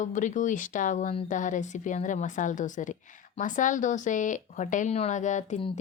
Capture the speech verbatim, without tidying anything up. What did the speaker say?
ಒಬ್ಬರಿಗೂ ಇಷ್ಟ ಆಗುವಂತಹ ರೆಸಿಪಿ ಅಂದರೆ ಮಸಾಲೆ ದೋಸೆ ರೀ. ಮಸಾಲೆ ದೋಸೆ ಹೋಟೆಲ್ನೊಳಗೆ ತಿಂದು.